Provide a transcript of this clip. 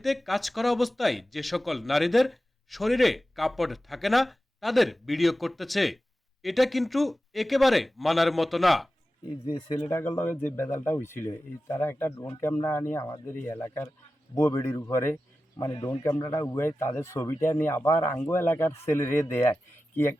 কাজ করা অবস্থায় যে সকল নারীদের শরীরে কাপড় থাকে না তাদের ভিডিও করতেছে, এটা কিন্তু একেবারে মানার মতো না। এই যে ছেলেটাকে লগে যে বেজালটা হয়েছিল, এই তারা একটা ড্রোন ক্যামেরা আনিয়ে আমাদের এই এলাকার বউবেড়ির উপরে মানে ড্রোন ক্যামেরাটা উড়াই তাদের ছবিটা নিয়ে আবার আঙ্গো এলাকার ছেলেরে দেয় কি।